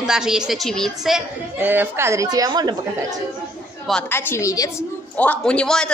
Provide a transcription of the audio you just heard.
Даже есть очевидцы. В кадре тебя можно показать? Вот, очевидец. О, у него это.